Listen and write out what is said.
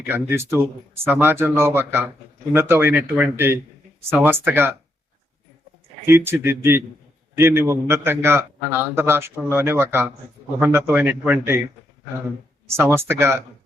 అందిస్తూ సమాజంలో ఒక ఉన్నతమైనటువంటి సంస్థగా తీర్చిదిద్ది దీన్ని ఉన్నతంగా మన ఆంధ్ర రాష్ట్రంలోనే ఒక మహోన్నతమైనటువంటి సంస్థగా.